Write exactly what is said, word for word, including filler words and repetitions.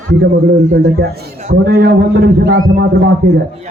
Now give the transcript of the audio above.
ಚಿಕ್ಕಮಗಳೂರು ತಂಡಕ್ಕೆ. ಕೊನೆಯ ಒಂದು ನಿಮಿಷದ ಆಟ ಮಾತ್ರ ಬಾಕಿ ಇದೆ.